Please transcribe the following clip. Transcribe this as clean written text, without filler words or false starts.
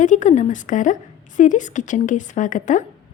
ಎಲ್ಲರಿಗೂ ನಮಸ್ಕಾರ, ಸಿರೀಸ್ ಕಿಚನ್ಗೆ ಸ್ವಾಗತ.